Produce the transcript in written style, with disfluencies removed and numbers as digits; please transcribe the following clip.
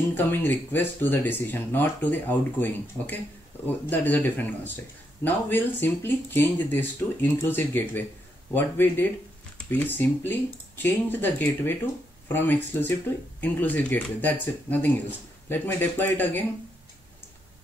Incoming request to the decision, not to the outgoing. Okay, that is a different construct. Now we'll simply change this to inclusive gateway. What we did, we simply changed the gateway to from exclusive to inclusive gateway. That's it, nothing else. Let me deploy it again.